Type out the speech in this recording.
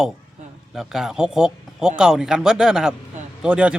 ค่ะ แล้วก็66 69นี่กันเบิดเด้อนะครับ ค่ะ ตัวเดียวที่